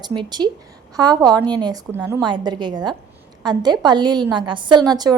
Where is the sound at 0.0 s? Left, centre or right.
Centre.